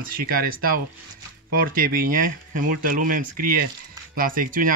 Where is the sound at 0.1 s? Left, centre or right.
Right.